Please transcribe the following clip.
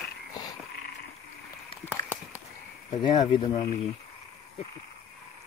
Vai ganhar a vida, meu amiguinho.